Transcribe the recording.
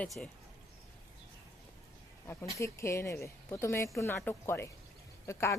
এখন ঠিক খেয়ে নেবে। প্রথমে একটু নাটক করে, কাক।